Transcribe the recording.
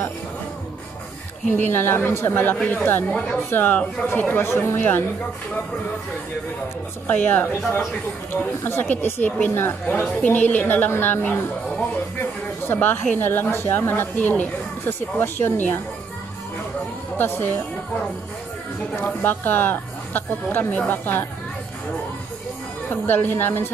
Hindi na namin siya malapitan sa sitwasyong yan. So kaya masakit isipin na pinili na lang namin sa bahay na lang siya manatili sa sitwasyon niya. Kasi baka takot kami, baka pagdalhin namin sa